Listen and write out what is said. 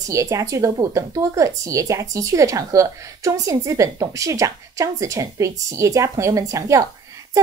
企业家俱乐部等多个企业家集聚的场合，中信资本董事长张子晨对企业家朋友们强调。在。